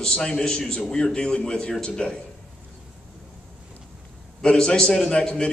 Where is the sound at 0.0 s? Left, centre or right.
Centre.